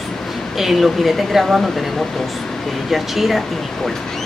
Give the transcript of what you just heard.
En los jinetes graduando tenemos dos, que es Yachira y Nicole.